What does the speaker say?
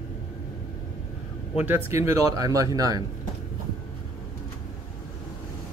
Und jetzt gehen wir dort einmal hinein.